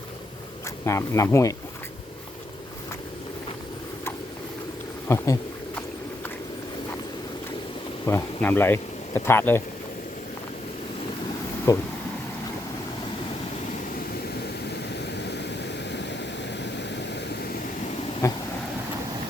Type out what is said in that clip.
น้ำห้วย เฮ้ย ว้า น้ำไหลตะถาดเลย โอ้ย